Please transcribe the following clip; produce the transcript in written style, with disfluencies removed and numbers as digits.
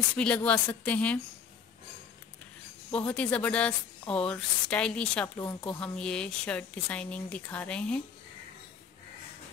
भी लगवा सकते हैं। बहुत ही ज़बरदस्त और स्टाइलिश आप लोगों को हम ये शर्ट डिज़ाइनिंग दिखा रहे हैं।